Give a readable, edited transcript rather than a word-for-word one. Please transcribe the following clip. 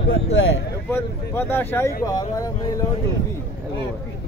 Quanto é? Eu pode achar igual, agora melhor eu vi. É boa.